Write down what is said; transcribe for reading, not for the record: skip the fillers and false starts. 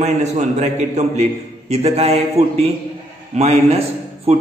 Minus one bracket complete. इथं काय आहे? 40 मायनस.